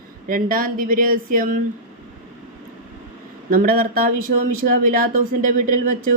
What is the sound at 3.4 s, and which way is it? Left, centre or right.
Speech, right.